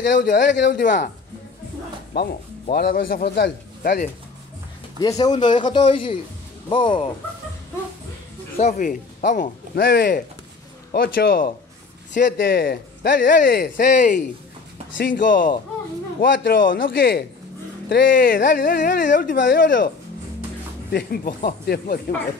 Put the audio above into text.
Que la última, dale que la última. Vamos, guarda con esa frontal. Dale. 10 segundos, dejo todo, easy. Vos. Sofi, vamos. 9, 8, 7, dale, dale. 6, 5, 4, ¿no qué? 3, dale, dale, dale, la última de oro. Tiempo, tiempo, tiempo.